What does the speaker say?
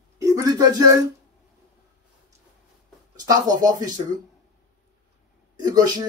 Ibilitezie staff of office gị igosi.